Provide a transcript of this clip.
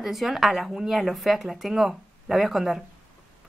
Atención a las uñas, lo feas que las tengo. La voy a esconder.